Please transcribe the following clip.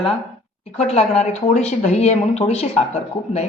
तिखट लागणारी थोडीशी दही आहे म्हणून थोडीशी साखर, खूप नाही.